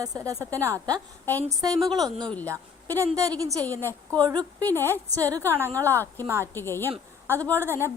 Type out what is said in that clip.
രസത്തിനകത്ത് എൻസൈമുകളൊന്നുമില്ല. പിന്നെ എന്തായിരിക്കും ചെയ്യുന്നത്? കൊഴുപ്പിനെ ചെറുകണങ്ങളാക്കി മാറ്റുകയും അതുപോലെ തന്നെ